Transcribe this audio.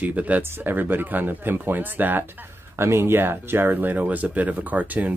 But that's, everybody kind of pinpoints that. I mean, yeah, Jared Leto was a bit of a cartoon.